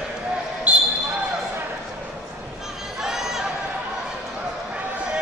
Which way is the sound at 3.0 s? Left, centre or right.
Centre.